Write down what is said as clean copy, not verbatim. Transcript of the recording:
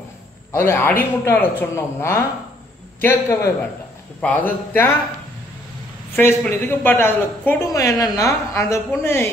அதில் அடிமுட்டாள சொன்னோம்னா கேட்கவே வேண்டாம். இப்போ அதைத்தான் ஃபேஸ் பண்ணியிருக்கு. பட் அதில் கொடுமை என்னென்னா, அந்த பொண்ணு.